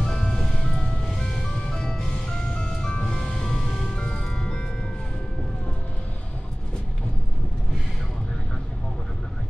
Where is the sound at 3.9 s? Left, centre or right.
Centre.